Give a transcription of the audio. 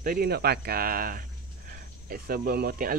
Tadi nok paka absorber moting.